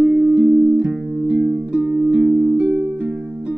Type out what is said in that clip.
(no speech)